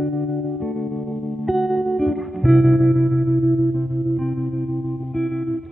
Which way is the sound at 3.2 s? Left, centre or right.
Right.